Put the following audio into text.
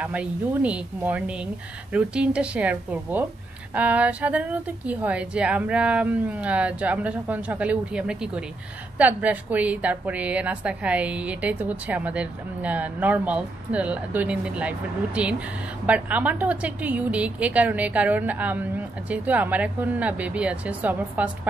আমার unique morning রুটিনটা share করব। সাধারণত কি হয় যে আমরা যখন সকালে উঠি আমরা কি করি, দাঁত ব্রাশ করি, তারপরে নাস্তা খাই, এটাই তো হচ্ছে আমাদের নর্মাল দৈনন্দিন লাইফের রুটিন। বাট আমারটা হচ্ছে একটু ইউনিক এ কারণে, কারণ যেহেতু আমার এখন বেবি আছে, সো আমার ফার্স্ট